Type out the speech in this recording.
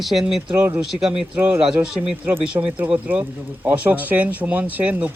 সেন মিত্র, রুশিকা মিত্র, রাজর্ষি মিত্র, বিশ্বমিত্র গোত্র, অশোক সেন, সুমন সেন,